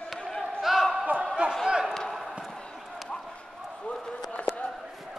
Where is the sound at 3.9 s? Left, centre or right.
Left.